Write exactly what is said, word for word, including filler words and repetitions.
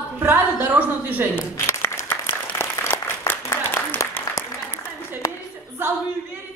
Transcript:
Правил дорожного движения. Ребят, ребят, вы сами себя верите, зал вы верите.